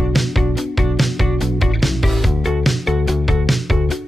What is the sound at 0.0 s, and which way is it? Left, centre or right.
Music, centre.